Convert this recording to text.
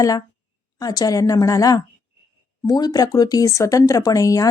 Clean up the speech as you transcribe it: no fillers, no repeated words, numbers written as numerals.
आचार्यांना म्हणाला, मूळ प्रकृती स्वतंत्रपणे या.